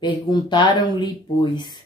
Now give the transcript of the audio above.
Perguntaram-lhe, pois,